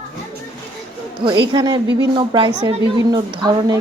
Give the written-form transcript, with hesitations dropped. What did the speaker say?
তো এইখানে বিভিন্ন প্রাইসের বিভিন্ন ধরনের।